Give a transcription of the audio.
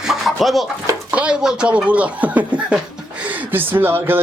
Kaybol. Kaybol çabuk buradan. Bismillah arkadaşlar.